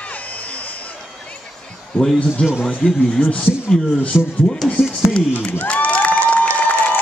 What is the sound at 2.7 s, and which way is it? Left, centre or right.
Speech, left.